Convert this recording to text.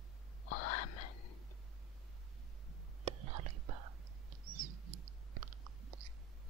Lemon lollipops.